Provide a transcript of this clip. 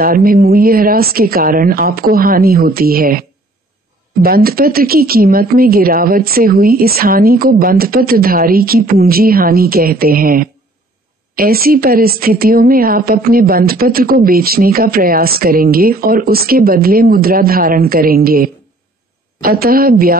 में मूल्यह्रास के कारण आपको हानि होती है। बंधपत्र की कीमत में गिरावट से हुई इस हानि को बंधपत्रधारी की पूंजी हानि कहते हैं। ऐसी परिस्थितियों में आप अपने बंधपत्र को बेचने का प्रयास करेंगे और उसके बदले मुद्रा धारण करेंगे। अतः।